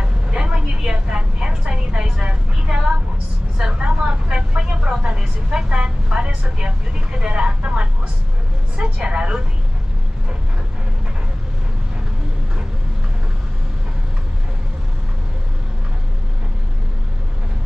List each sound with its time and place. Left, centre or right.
0.0 s vehicle: right
3.5 s speech: centre
8.9 s a woman's voice: right